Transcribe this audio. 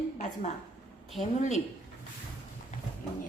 마지막 대물림입니다.